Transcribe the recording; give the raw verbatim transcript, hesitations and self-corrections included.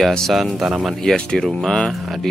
Hiasan tanaman hias di rumah. Di